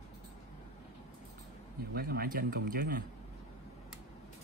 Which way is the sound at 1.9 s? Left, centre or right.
Right.